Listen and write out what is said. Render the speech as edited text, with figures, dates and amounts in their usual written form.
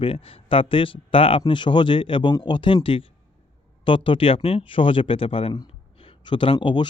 তাতে তা আপনি সহজে এবং অথেন্টিক তথ্যটি আপনি সহজে পেতে পারেন। সুতরাং অবশ্যই।